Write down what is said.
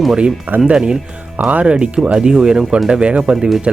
முறையும் அந்த அணியில் 6 அடிக்கும் அதிக உயரம் கொண்ட வேகப்பந்து.